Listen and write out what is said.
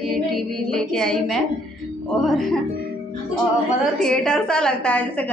TV लेके आई मैं और मतलब थिएटर सा लगता है जैसे।